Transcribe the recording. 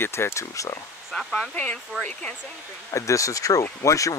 Get tattoos though. So if I'm paying for it, you can't say anything. This is true. Once you.